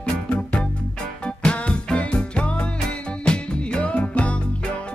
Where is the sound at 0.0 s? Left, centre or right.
Centre.